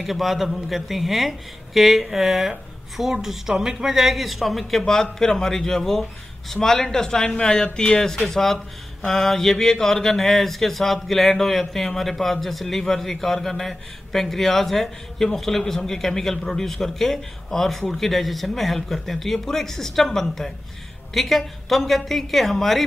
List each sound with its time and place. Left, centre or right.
0.0 s a man's voice: centre; by 8.0 s left
8.0 s a man's voice: centre